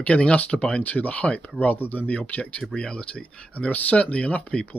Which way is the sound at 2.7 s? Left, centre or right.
Left.